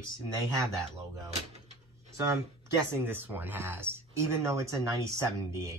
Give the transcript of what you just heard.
And they have that logo. So I'm guessing this one has, even though it's a 97 VHS.